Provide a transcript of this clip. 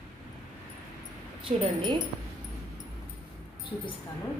చూడండి, చూపిస్తాను.